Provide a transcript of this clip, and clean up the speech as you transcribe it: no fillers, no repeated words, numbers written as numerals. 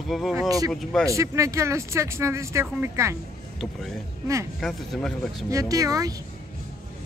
Ώρα που τσιμπάει. Ξύπνα και έλα στις 6 να δεις τι έχουμε κάνει. Το πρωί. Ναι. Κάθεστε μέχρι τα ξημερώματα. Γιατί όχι;